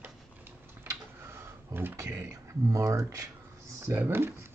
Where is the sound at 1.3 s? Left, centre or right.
Right.